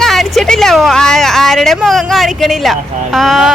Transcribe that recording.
കാണിച്ചിട്ടില്ല, ആരുടെ മുഖം കാണിക്കണില്ല. ആ.